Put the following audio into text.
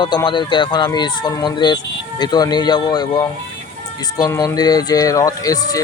তোমাদেরকে এখন আমি ইস্কন মন্দিরের ভিতরে নিয়ে যাব এবং ইস্কন মন্দিরে যে রথ এসছে।